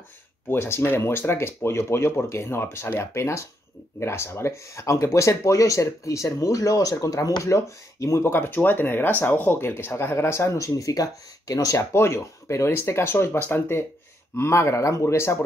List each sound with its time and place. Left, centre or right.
0.5 s speech: left
8.2 s speech: left
11.9 s speech: left